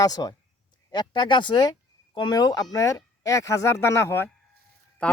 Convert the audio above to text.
গাছ হয়, একটা গাছে কমেও আপনার 1000 দানা হয়।